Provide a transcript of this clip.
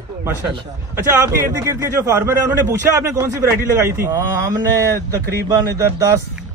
माशाल्लाह। अच्छा, आपके इर्द गिर्द के जो फार्मर है, उन्होंने पूछा आपने कौन सी वैरायटी लगाई थी? हाँ, हमने तकरीबन इधर 10।